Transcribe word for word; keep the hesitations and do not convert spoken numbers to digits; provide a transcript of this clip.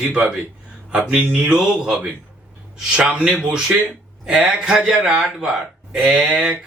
পাবে, আপনি নিরোগ হবেন। সামনে বসে এক হাজার আট বার এক।